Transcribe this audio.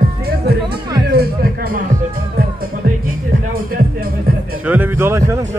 Все зарегистрировавшиеся команды, пожалуйста, подойдите для участия в эстафете. Şöyle bir dolaşalım.